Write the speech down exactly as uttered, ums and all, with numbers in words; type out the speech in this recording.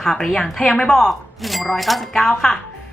คาไปหรือยัง ถ้ายังไม่บอก ร้อยเก้าสิบเก้า ค่ะ